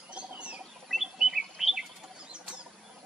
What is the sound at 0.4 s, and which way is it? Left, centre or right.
Rodents, right.